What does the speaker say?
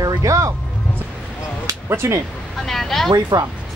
There we go. What's your name? Amanda. Where are you from?